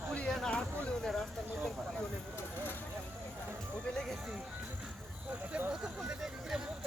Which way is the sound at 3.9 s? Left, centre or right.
Centre.